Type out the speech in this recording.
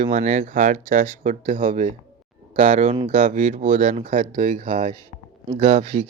পরিমাণে ঘাস চাষ করতে হবে, কারণ গাভীর প্রধান খাদ্যই ঘাস। গাভীকে।